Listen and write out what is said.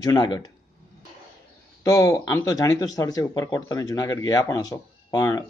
જુનાગઢ. તો આમ તો જાણીતું સ્થળ છે ઉપરકોટ, તમે જુનાગઢ ગયા પણ હશો, પણ.